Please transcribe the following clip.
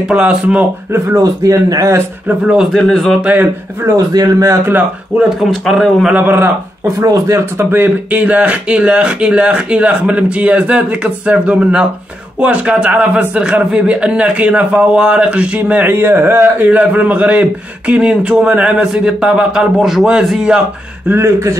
Déplacements، الفلوس ديال النعاس، الفلوس ديال les hôtels، الفلوس ديال الماكلة، ولادكم تقريوهم على برا، الفلوس ديال التطبيب، الخ الخ الخ الخ من الامتيازات اللي كتستافدوا منها. واش كتعرف السي الخرفي بان كاينه فوارق اجتماعية هائلة في المغرب؟ كاينين نتوما نعم سيدي الطبقة البرجوازيه اللي.